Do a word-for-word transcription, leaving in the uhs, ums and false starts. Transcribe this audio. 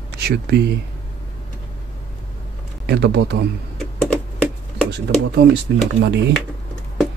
Should be at the bottom, because at the bottom is the Normandy.